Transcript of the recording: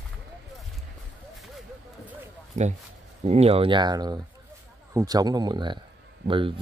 Đây, cũng nhiều nhà là không chống đâu mọi người ạ. Bởi